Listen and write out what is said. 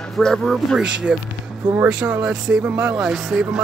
Forever appreciative for Marisha Arlette saving my life, saving my